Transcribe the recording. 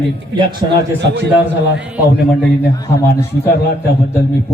या क्षणाचे साक्षीदार झाला. पाहुणे मंडळीने हा मान स्वीकारला, त्याबद्दल मी.